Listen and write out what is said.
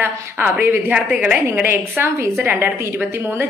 പ്രിയ വിദ്യാർത്ഥികളെ, നിങ്ങളുടെ exam fees 2023.